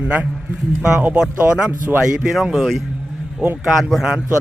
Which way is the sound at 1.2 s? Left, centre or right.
Centre.